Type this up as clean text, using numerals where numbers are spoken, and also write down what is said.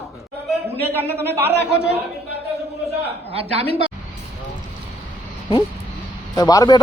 ગુનેગારને તમે બહાર રાખો છો. હા, જામીન. હમ, બહાર બેઠા.